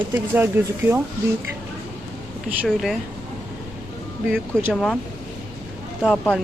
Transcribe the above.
De güzel gözüküyor. Büyük. Bakın şöyle. Büyük kocaman dağ palmiyesi.